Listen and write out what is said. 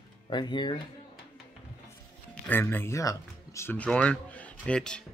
Right here. And yeah, just enjoying it.